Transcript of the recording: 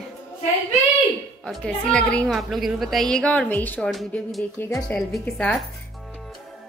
और कैसी लग रही हूँ आप लोग जरूर बताइएगा, और मेरी शॉर्ट वीडियो भी देखिएगा शैल्वी के साथ।